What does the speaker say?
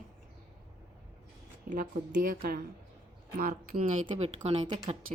ఇలా కొద్దిగా మార్కింగ్ అయితే పెట్టుకొని అయితే కట్.